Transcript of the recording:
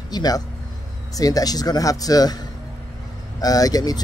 Email saying that she's gonna have to get me to